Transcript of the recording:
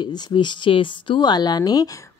Wish చేస్తూ అలానే.